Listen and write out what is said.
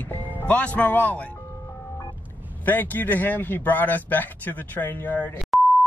Lost my wallet. Thank you to him. He brought us back to the train yard.